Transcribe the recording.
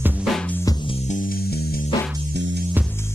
(no speech)